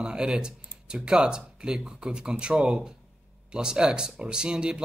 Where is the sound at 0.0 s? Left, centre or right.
Centre.